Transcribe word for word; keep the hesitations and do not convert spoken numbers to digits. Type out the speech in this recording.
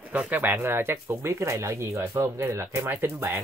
Các bạn chắc cũng biết cái này là cái gì rồi phải không? Cái này là cái máy tính bảng.